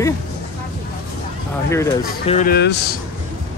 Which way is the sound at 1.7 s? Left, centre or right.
Centre.